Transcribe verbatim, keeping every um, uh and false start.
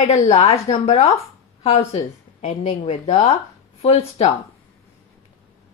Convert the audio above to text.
A large number of houses, ending with the full stop.